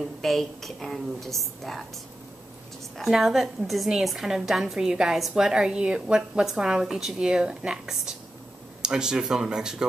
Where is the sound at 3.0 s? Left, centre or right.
Centre.